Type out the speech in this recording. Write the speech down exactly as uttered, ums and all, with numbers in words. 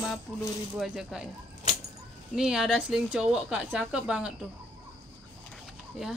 lima puluh ribu aja Kak ya. Nih ada sling cowok Kak, cakep banget tuh. Ya.